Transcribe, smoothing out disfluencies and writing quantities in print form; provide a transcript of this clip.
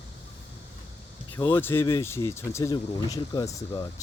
벼 재배 시 전체적으로 온실가스가